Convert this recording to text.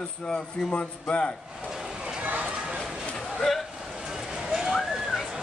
A few months back.